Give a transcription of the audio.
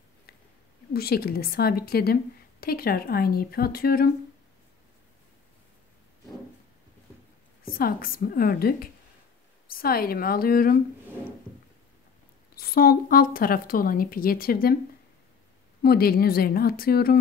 Bu şekilde sabitledim. Tekrar aynı ipi atıyorum. Sağ kısmı ördük. Sağ elimi alıyorum. Sol alt tarafta olan ipi getirdim. Modelin üzerine atıyorum.